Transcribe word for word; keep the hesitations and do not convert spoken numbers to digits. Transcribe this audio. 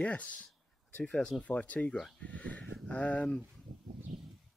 Yes, two thousand five Tigra. Um,